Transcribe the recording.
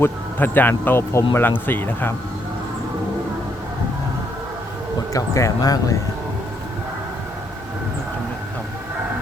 พุทธจารย์โตพรหมรังสีนะครับ โบสถ์เก่าแก่มากเลย ครับ